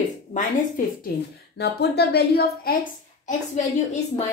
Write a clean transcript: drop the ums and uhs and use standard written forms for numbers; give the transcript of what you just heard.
Minus 15. Now put the value of x. X value is